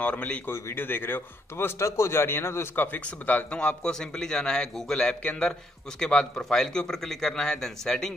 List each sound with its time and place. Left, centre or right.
0.0 s speech: left
0.7 s a man's voice: left
1.8 s a man's voice: left
2.7 s speech: left
3.5 s a man's voice: centre